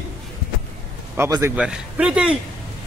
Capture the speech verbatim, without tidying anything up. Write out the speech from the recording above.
वापस एक बार। प्रीति।